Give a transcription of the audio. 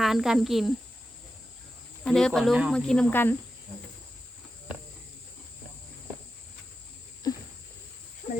หารการกิน มาเด้อปะลุงมากินนำกัน